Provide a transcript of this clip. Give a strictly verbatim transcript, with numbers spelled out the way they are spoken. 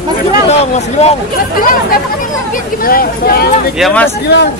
Mas Gilang, Mas Gilang. Mas Gilang, mungkin gimana? Ya, Mas. Gilang.